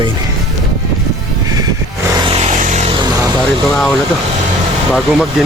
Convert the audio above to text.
Mahaba rin tong ahon na to. Bago mag